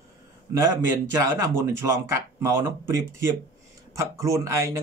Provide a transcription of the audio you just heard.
ណាមានច្រើនណាស់មុននឹងឆ្លងកាត់មកនោះប្រៀបធៀបផឹកខ្លួនឯងនឹង។